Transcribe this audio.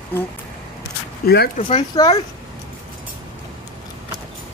You like the French fries?